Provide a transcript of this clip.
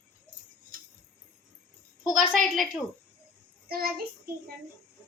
फुगा साईडला ठेवू. तुला दिसते का?